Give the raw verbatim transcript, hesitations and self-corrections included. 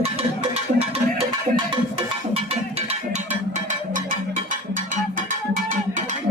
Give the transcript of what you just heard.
(no speech)